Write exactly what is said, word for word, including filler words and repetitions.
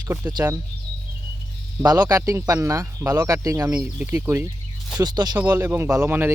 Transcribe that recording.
করতে চান, ভালো কাটিং পান না, ভালো কাটিং আমি বিক্রি করি, সুস্থ সবল এবং ভালো মানের।